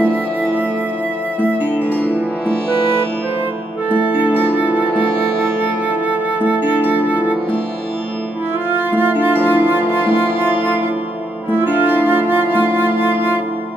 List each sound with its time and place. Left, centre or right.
1.6 s music: left
3.9 s music: right
6.0 s music: right
8.6 s music: right
11.5 s flute: right